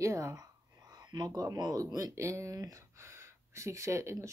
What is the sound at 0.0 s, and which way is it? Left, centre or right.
Speech, right.